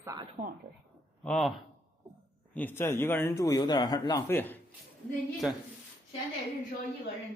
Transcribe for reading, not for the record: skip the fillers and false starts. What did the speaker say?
仨床这是。哦，你这一个人住有点浪费。那你现在人少，一个人。